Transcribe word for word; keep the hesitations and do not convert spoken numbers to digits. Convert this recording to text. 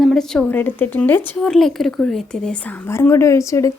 നമ്മുടെ ചോറെടുത്തിട്ടുണ്ട്. ചോറിലേക്കൊരു കുഴിയെത്തിയത് സാമ്പാറും കൂടി ഒഴിച്ചു കൊടുക്കുക.